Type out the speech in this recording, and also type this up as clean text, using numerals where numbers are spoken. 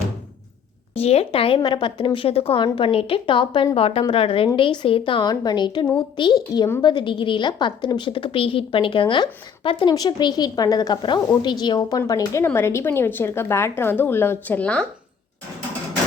டைமரை 10 நிமிஷத்துக்கு ஆன் பண்ணிவிட்டு top and bottom rod ரெண்டையும் சேர்த்து ஆன் பண்ணிவிட்டு 180 டிகிரியில் 10 நிமிஷத்துக்கு ப்ரீ ஹீட் பண்ணிக்கோங்க. 10 நிமிஷம் ப்ரீ ஹீட் பண்ணதுக்கப்புறம் ஓடிஜியை ஓப்பன் பண்ணிவிட்டு நம்ம ரெடி பண்ணி வச்சுருக்க பேட்டரை வந்து உள்ளே வச்சிடலாம்.